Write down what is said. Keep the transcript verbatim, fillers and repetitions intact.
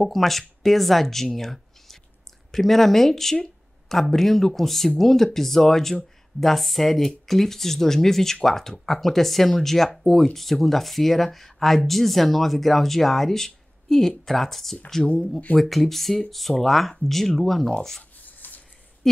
Pouco mais pesadinha. Primeiramente, abrindo com o segundo episódio da série Eclipses dois mil e vinte e quatro, acontecendo no dia oito, segunda-feira, a dezenove graus de Áries, e trata-se de um, um eclipse solar de lua nova.